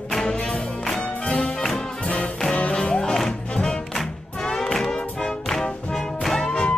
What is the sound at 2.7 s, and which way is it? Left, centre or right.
Music, centre.